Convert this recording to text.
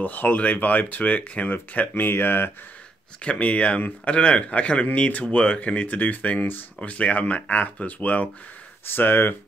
Holiday vibe to it, kind of kept me, I don't know, I kind of need to work, I need to do things. Obviously I have my app as well. So.